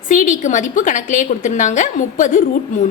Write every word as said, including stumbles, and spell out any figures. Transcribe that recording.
சிடிக்கு மதிப்பு கணக்கிலேயே கொடுத்துருந்தாங்க, முப்பது ரூட் மூணு.